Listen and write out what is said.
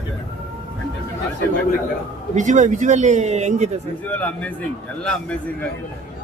Visual ಹೆಂಗಿದೆ sir? Visual amazing, ಎಲ್ಲ amazing ಆಗಿದೆ.